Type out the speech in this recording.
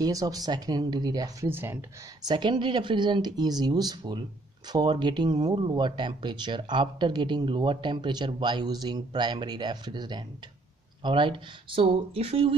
Case of secondary refrigerant, secondary refrigerant is useful for getting more lower temperature after getting lower temperature by using primary refrigerant. Alright, so if we